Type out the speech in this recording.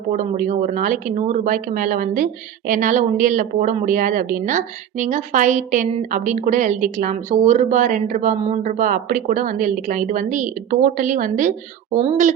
போட முடியும். ஒரு நாளைக்கு 100 ரூபாய்க்கு மேலே வந்து என்னால் உண்டியலில் போட முடியாது அப்படின்னா நீங்கள் 5, 10 அப்படின்னு கூட எழுதிக்கலாம். ஸோ 1 ரூபா, 2 ரூபா, 3 ரூபா அப்படி கூட வந்து எழுதிக்கலாம். இது வந்து டோட்டலி வந்து உங்களுக்கு.